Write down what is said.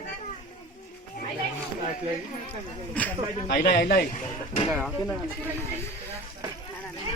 Aylay, aylay.